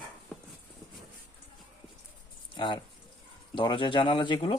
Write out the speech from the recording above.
আর দরজা জানালা যেগুলো।